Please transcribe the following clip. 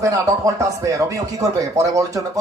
না, ডট বলটা আসবে। রোমিও কি করবে পরে বলের জন্য?